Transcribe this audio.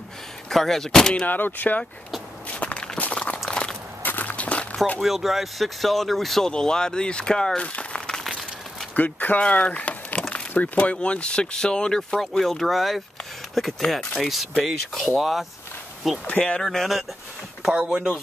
Car has a clean auto check. Front wheel drive, 6-cylinder. We sold a lot of these cars. Good car. 3.1 6-cylinder front wheel drive. Look at that nice beige cloth. Little pattern in it. Power windows.